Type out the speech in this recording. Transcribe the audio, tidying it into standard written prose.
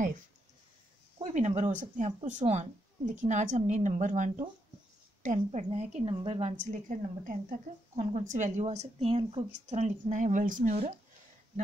5, कोई भी नंबर हो सकते हैं आपको, सो ऑन। लेकिन आज हमने नंबर 1 to 10 पढ़ना है कि नंबर 1 से लेकर नंबर 10 तक कौन कौन सी वैल्यू आ सकती हैं, उनको किस तरह लिखना है वर्ड्स में और।